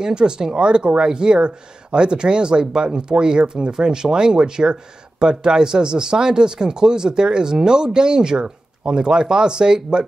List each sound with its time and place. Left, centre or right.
0.0 s speech: right